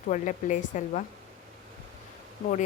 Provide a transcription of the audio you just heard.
ಒಳ್ಳೆ ಪ್ಲೇಸ್ ಅಲ್ವಾ ನೋಡಿ.